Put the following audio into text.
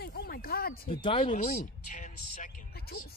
Oh my God. The diamond ring. 10 seconds. I don't.